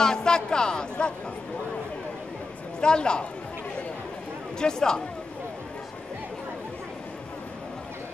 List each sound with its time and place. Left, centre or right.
0.0 s speech: centre
2.8 s a man's voice: centre
4.6 s speech: centre